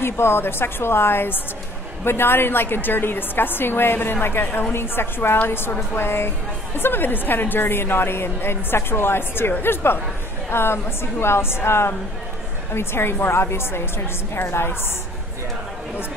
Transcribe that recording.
People, they're sexualized, but not in like a dirty, disgusting way, but in like an owning sexuality sort of way. And some of it is kind of dirty and naughty and sexualized too. There's both. Let's see who else. I mean, Terry Moore, obviously, Strangers in Paradise. Yeah. Those